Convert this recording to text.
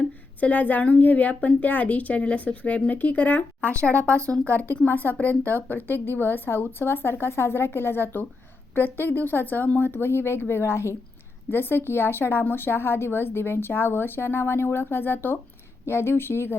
चला जाणून घेऊया, पण त्याआधी चॅनलला सबस्क्राईब नक्की करा. आषाढापासून कार्तिक मासापर्यंत प्रत्येक दिवस हा उत्सवासारखा साजरा केला जातो. प्रत्येक दिवसाचं महत्त्वही वेगवेगळं आहे. जसं की आषाढ अमावस्या हा दिवस दिव्यांची आवस या नावाने ओळखला जातो. या दिवशी.